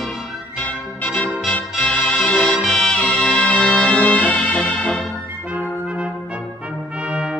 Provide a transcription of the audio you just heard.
(no speech)